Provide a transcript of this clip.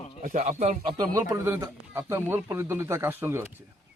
আচ্ছা, আপনার মূল প্রতিদ্বন্দ্বিতা কার সঙ্গে হচ্ছে?